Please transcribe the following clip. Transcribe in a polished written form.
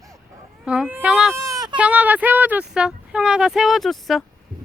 형아가 세워줬어. 형아가 세워줬어.